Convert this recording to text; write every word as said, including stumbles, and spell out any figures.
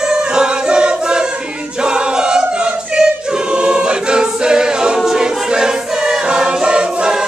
Malovački đaka, čuvajte se Ančice.